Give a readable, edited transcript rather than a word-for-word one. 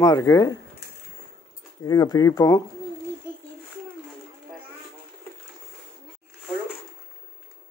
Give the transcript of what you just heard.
இருக்குது. இருங்க பிரிப்போம்.